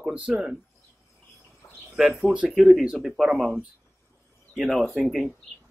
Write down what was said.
Concern that food security should be paramount in our thinking.